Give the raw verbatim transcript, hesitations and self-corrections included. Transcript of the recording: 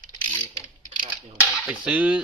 ไปซื้อ